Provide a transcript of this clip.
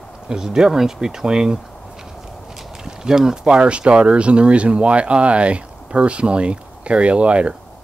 There's a difference between different fire starters and the reason why I personally carry a lighter.